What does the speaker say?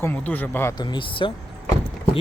Кому дуже багато місця.